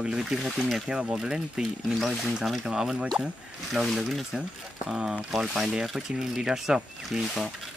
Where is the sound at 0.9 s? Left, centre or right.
Right.